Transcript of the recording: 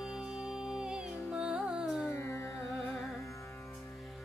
মা।